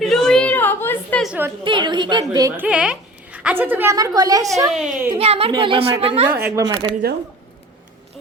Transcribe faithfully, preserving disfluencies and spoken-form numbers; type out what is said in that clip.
রুহির অবস্থা সত্যি, রুহিকে দেখে। আচ্ছা তুমি আমার কোলে এসো, তুমি আমার কোলে এসো মামা। একবার মার কাছে যাও।